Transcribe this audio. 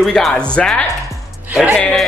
We got Zach, aka.